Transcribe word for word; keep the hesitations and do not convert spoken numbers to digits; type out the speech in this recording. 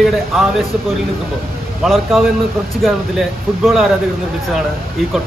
ആവേശപ്പോരിൽ നിൽക്കുമ്പോൾ വളർക്കാവ് എന്ന കൊച്ചു ഗ്രാമത്തിലെ ഫുട്ബോൾ ആരാധകർ നിർമ്മിച്ചതാണ് ഈ കൊട്ട.